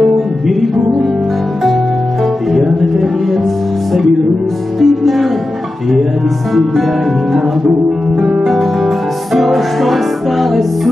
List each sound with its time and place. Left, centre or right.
2.5 s music: centre
4.7 s music: centre
8.2 s music: centre
8.5 s music: centre